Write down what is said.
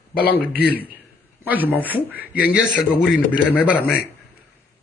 Balang geli. Moi je m'en fous. Yenge sega wuri ni bire mais bara me.